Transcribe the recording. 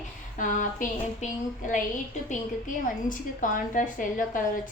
Pink, light పింక్కి మంచిగా contrast yellow colour.